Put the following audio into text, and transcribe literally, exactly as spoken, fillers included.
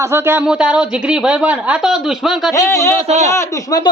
પાછો કે હું તારો જીગરી ભાઈ બન, આ તો દુશ્મન કતી ગુંડો છે. દુશ્મન તો.